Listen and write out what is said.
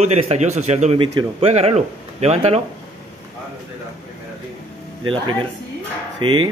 Del estallido social 2021. ¿Puede agarrarlo? Levántalo. Ah, los de la primera línea. De la primera. Sí. Sí.